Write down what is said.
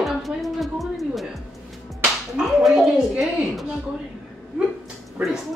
I'm playing. I'm not going anywhere. I'm playing these games. I'm not going anywhere. Brittany.